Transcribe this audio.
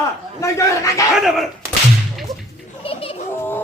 நான் கேக்குறேன், நான் கேக்குறேன்.